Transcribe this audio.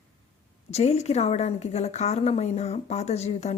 జైలుకి రావడానికి గల కారణమైన పాత జీవితాన్ని.